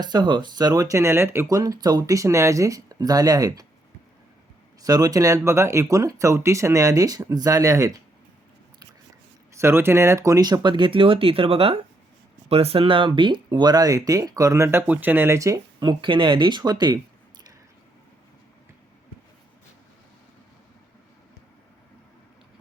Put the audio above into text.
सह सर्वोच्च न्यायालयात एकूण 34 न्यायाधीश झाले आहेत. सर्वोच्च न्यायालयात बघा एकूण 34 न्यायाधीश झाले आहेत. सर्वोच्च न्यायालयात कोणी शपथ घेतली होती? तर बघा प्रसन्ना बी वराळे, ते कर्नाटक उच्च न्यायालयाचे मुख्य न्यायाधीश होते.